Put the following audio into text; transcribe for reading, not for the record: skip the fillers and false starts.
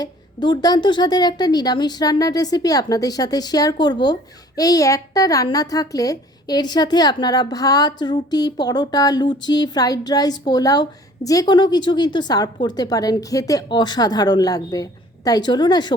দুর্দান্ত স্বাদের একটা নিরামিষ রান্নার রেসিপি আপনাদের সাথে শেয়ার করব। এই একটা রান্না থাকলে এর সাথে আপনারা ভাত, রুটি, পরোটা, লুচি, ফ্রাইড রাইস, পোলাও যে কোনো কিছু কিন্তু সার্ভ করতে পারেন, খেতে অসাধারণ লাগবে। তাই চলুন আর।